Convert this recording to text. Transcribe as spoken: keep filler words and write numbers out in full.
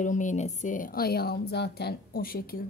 Serum iğnesi, ayağım zaten o şekilde.